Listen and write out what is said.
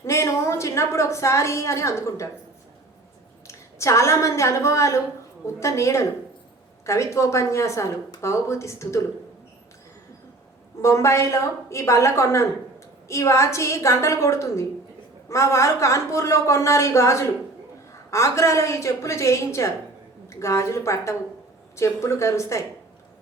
నేను చిన్నప్పుడు ఒకసారి అని అందుకుంటాడు. చాలామంది అనుభవాలు ఉత్త నీడలు, కవిత్వోపన్యాసాలు, భవభూతి స్థుతులు. బొంబాయిలో ఈ బల్ల కొన్నాను, ఈ వాచి గంటలు కొడుతుంది. మా వారు కాన్పూర్లో కొన్నారు ఈ గాజులు, ఆగ్రాలో ఈ చెప్పులు చేయించారు. గాజులు పట్టవు, చెప్పులు కరుస్తాయి.